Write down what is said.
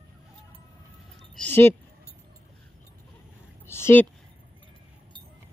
Sit. Sit.